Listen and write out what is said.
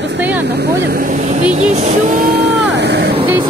Постоянно ходят. И еще! Здесь.